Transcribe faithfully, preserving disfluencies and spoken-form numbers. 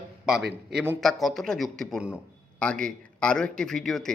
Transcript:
পাবেন এবং তা কতটা যুক্তিপূর্ণ। আগে আরও একটি ভিডিওতে।